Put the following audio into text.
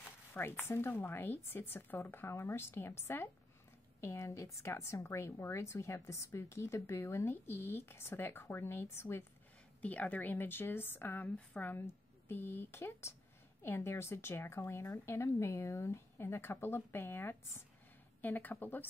Frights and Delights. It's a photopolymer stamp set, and it's got some great words. We have the spooky, the boo, and the eek, so that coordinates with the other images from the kit. And there's a jack-o'-lantern and a moon and a couple of bats and a couple of